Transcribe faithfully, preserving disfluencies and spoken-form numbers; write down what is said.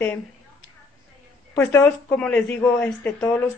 Pues todos, como les digo, este, todos los